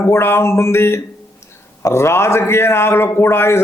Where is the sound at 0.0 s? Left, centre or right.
Left.